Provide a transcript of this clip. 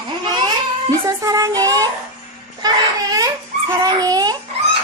미소 사랑해. 사랑해.